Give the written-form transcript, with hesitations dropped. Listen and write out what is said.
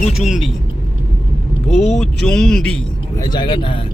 ভুচুংডি, ভুচুংডি এই জায়গাটা। হ্যাঁ।